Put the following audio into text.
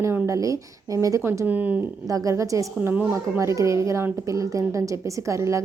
ఉండాలి. మేమైతే కొంచెం దగ్గరగా చేసుకున్నాము, మాకు మరి గ్రేవీగా ఉంటే పిల్లలు తినరని చెప్పేసి కర్రీలాగా.